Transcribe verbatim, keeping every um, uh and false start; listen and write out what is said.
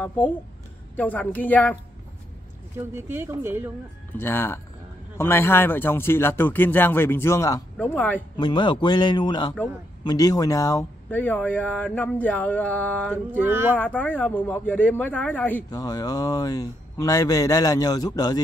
Phú, Châu Thành, Kiên Giang. Trương Thị Ký cũng vậy luôn á. Dạ. Hôm nay hai vợ chồng chị là từ Kiên Giang về Bình Dương ạ? Đúng rồi. Mình mới ở quê lên luôn ạ? Đúng. Mình đi hồi nào? Đi rồi năm giờ chiều qua tới mười một giờ đêm mới tới đây. Trời ơi. Hôm nay về đây là nhờ giúp đỡ gì?